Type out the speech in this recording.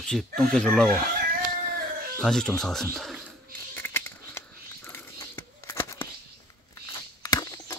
집 똥 깨주려고 간식 좀 사왔습니다.